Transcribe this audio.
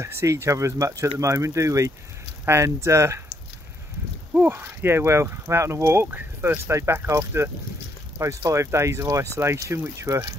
See each other as much at the moment, do we? And yeah, well, I'm out on a walk. First day back after those 5 days of isolation, which were